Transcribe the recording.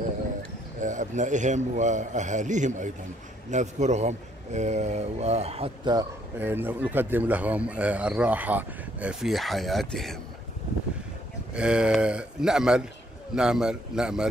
أبنائهم وأهاليهم أيضا، نذكرهم وحتى نقدم لهم الراحة في حياتهم. نأمل نأمل نأمل.